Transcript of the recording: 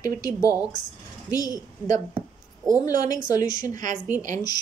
Activity box, the Home Learning solution has been ensured.